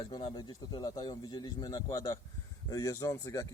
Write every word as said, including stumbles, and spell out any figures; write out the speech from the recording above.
Go nawet gdzieś tutaj latają, widzieliśmy na kładach jeżdżących jakichś.